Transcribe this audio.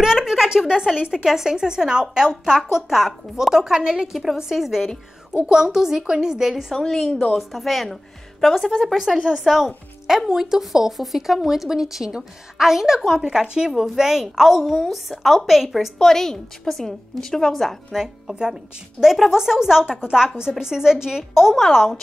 Primeiro aplicativo dessa lista que é sensacional é o TacoTaco. Vou tocar nele aqui pra vocês verem o quanto os ícones dele são lindos, tá vendo? Pra você fazer personalização, é muito fofo, fica muito bonitinho. Ainda com o aplicativo, vem alguns wallpapers, porém, tipo assim, a gente não vai usar, né? Obviamente. Daí, pra você usar o TacoTaco, você precisa de ou uma launch.